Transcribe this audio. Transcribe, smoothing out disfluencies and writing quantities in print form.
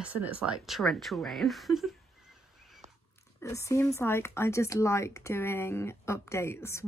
And it's like torrential rain. It seems like I just like doing updates.